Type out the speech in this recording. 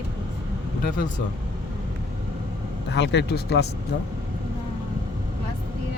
উঠে ফেলছো? হালকা একটু ক্লাচ দাও। ক্লাচ দিয়ে।